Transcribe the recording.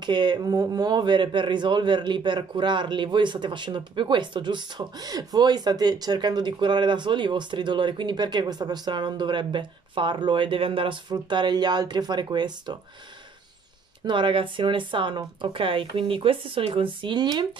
Muovere per risolverli, per curarli. Voi state facendo proprio questo, giusto? Voi state cercando di curare da soli i vostri dolori, quindi perché questa persona non dovrebbe farlo e deve andare a sfruttare gli altri e fare questo? No, ragazzi, non è sano, ok? Quindi questi sono i consigli.